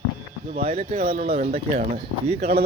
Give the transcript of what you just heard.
ഇത് വയലറ്റ് കളറിലുള്ള വെണ്ടയ്ക്കയാണ്. ഈ കാണുന്ന.